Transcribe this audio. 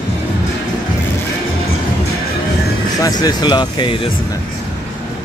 It's a nice little arcade, isn't it?